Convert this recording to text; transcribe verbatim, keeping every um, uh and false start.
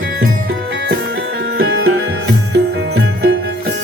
(no speech)